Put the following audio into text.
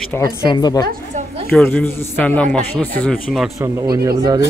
İşte aksiyonda bax, gördüyünüz istənilən maşını sizin üçün aksiyonda oynaya bilərik.